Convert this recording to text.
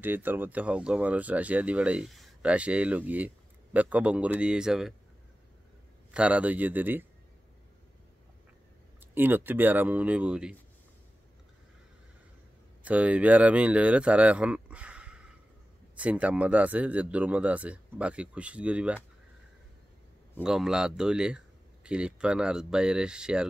Torfottí hoggúa manúic Racia di beçai, Racia logiyé, bekkúa bon gorí diyé hísabe. Tara dóijje dóri, ínottú biyaram uin óibo gorí. Toi biyaram ín loiyóre tara ehón sintar mazé asé, zeddúror mazé asé. Baki kucíc goríba, gom laadde óile kilip fán ar báiyore share.